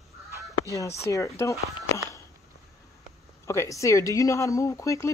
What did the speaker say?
Yeah, Sierra, don't. Okay, Sierra, do you know how to move quickly?